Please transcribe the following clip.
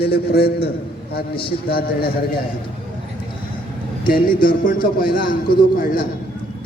केलेले प्रयत्न आज निश्चित दाद देण्यासारखे आहेत. त्यांनी दर्पणचा पहिला अंक जो काढला.